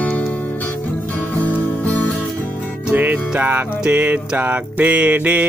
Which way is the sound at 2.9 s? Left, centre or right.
Right.